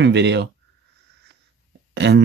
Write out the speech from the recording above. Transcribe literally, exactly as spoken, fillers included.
Video. And.